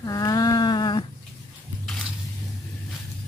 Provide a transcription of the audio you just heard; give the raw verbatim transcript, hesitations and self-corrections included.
Ha.